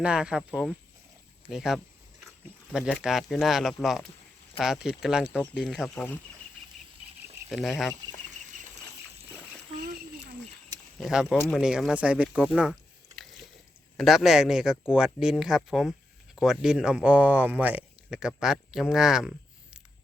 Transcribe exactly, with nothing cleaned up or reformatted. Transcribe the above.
หน้าครับผม นี่ครับ บรรยากาศอยู่หน้ารอบๆพระอาทิตย์กำลังตกดินครับผม เป็นไงครับ นี่ครับผมมื้อนี้ก็มาใส่เบ็ดกบเนาะ อันดับแรกนี่ก็กวดดินครับผมกวดดินอ้อมๆไว้แล้วก็ปัดงามๆ